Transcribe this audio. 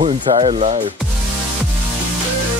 Entire life.